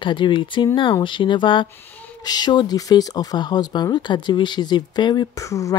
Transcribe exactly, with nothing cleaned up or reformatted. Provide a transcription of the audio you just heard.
Kadiri, till now, she never showed the face of her husband. Ruth Kadiri, she's a very private.